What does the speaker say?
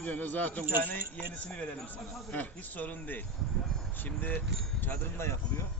Tane zaten Bir tane yenisini verelim sana. Hiç sorun değil. Şimdi çadırın da yapılıyor.